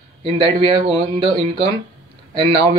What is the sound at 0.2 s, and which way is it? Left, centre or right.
Speech, centre.